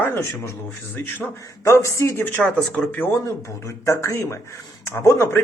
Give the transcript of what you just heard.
Чи, можливо, фізично, то всі дівчата-скорпіони будуть такими. Або, наприклад,